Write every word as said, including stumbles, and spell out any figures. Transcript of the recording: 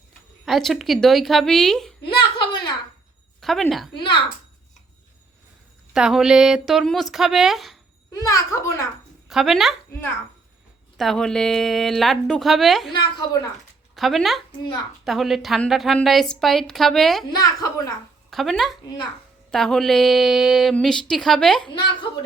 আর ছুটকি, দই খাবি? না, খাবো না। খাবে না? না। তাহলে তরমুজ খাবে? না, খাবো না। খাবে না? না। তাহলে লাড্ডু খাবে? না, খাবো না। খাবে না? না। তাহলে ঠান্ডা ঠান্ডা স্প্রাইট খাবে? না, খাবো না। খাবে না? না। তাহলে মিষ্টি খাবে? না, খাবো।